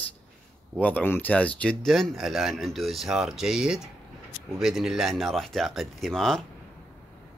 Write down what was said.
وضعه ممتاز جدا، الآن عنده إزهار جيد، وبإذن الله أنها راح تعقد ثمار.